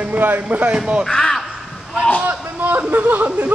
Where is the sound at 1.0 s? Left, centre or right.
Centre.